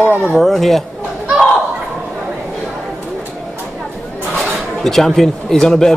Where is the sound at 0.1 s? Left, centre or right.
Right.